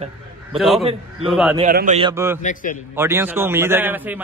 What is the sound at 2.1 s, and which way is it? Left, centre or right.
Speech, centre.